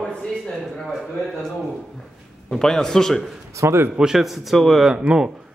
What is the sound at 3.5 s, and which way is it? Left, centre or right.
Speech, right.